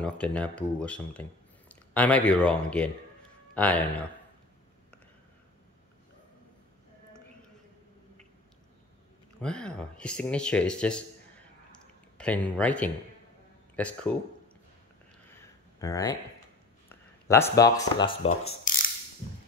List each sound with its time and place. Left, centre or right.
0.0 s speech: centre
9.4 s speech: centre
11.7 s a sound: centre
13.7 s speech: centre
15.3 s a sound: centre
16.9 s speech: centre